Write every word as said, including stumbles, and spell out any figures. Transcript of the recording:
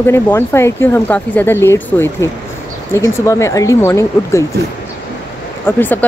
लोगों ने बॉनफायर की और हम काफ़ी ज़्यादा लेट सोए थे, लेकिन सुबह मैं अर्ली मॉर्निंग उठ गई थी और फिर सबका।